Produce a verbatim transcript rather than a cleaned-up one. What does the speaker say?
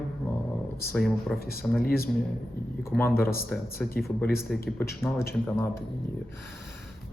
в своєму професіоналізмі, і команда росте. Це ті футболісти, які починали чемпіонат і.